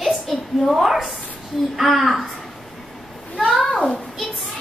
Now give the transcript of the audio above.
Is it yours? He asked. No, it's